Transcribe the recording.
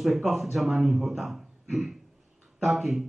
उसमें कफ जमा नहीं होता, ताकि।